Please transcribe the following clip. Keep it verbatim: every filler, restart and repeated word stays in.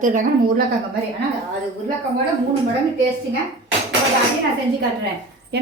நம்ம உருளைக்கிழங்கு மாதிரி. ஆனால் அது உருளைக்கிழங்கோட மூணு மடங்கு டேஸ்ட்டுங்க. உங்களுக்கு அதையும் நான் செஞ்சு காட்டுறேன்.